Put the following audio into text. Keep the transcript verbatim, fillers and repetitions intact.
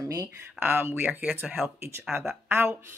Me. Um, we are here to help each other out.